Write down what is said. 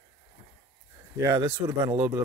Yeah, this would have been a little bit